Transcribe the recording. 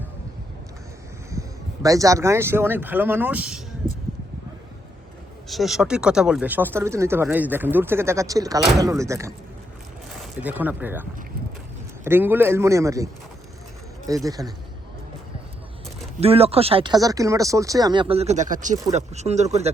ভাই যার গাড়ি সে অনেক ভালো মানুষ, সে সঠিক কথা বলবে, সস্তার ভিতরে নিতে পারবেন। এই যে দেখেন, দূর থেকে দেখাচ্ছি, কালারটা ললে দেখেন, এই দেখুন আপনারা, রিংগুলো অ্যালুমিনিয়ামের রিং। এই দেখেন, 2,60,000 কিলোমিটার চলছে। আমি আপনাদেরকে দেখাচ্ছি, পুরো সুন্দর করে।